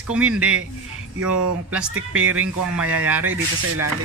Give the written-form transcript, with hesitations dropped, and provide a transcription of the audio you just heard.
Kung hindi, yung plastic pairing ko ang mayayari dito sa ilalim.